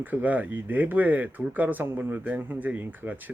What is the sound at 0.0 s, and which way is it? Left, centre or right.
Speech, right.